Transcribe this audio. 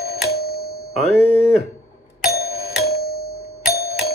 哎。